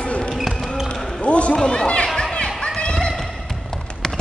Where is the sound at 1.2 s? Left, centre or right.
Left.